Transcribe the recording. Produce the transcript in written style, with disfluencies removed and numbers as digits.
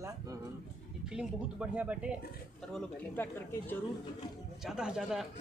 ये फिल्म बहुत बढ़िया बाटे और वो लोग कृपया करके जरूर ज़्यादा से ज़्यादा।